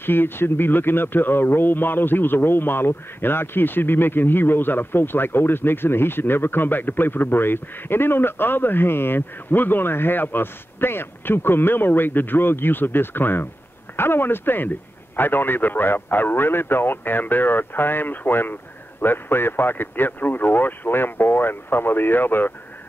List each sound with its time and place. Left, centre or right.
0.0 s speech: left